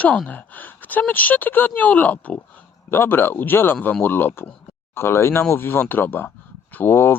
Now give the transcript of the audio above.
Chcemy 3 tygodnie urlopu. Dobra, udzielam wam urlopu. Kolejna mówi wątroba.